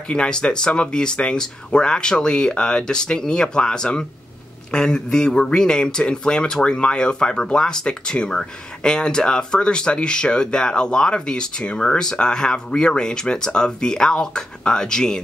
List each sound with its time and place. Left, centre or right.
0.1 s speech: centre